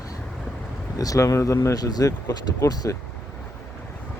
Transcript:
ইসলামের জন্য এসে যে কষ্ট করছে।